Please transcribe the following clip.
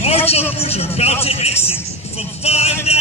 Our jumpers are about to exit from 5,000.